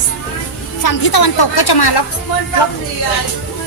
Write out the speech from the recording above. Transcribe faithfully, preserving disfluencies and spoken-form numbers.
ฝั่งที่ตะวันตกก็จะมาล็อกล็อก